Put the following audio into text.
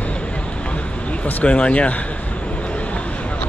What's going on here?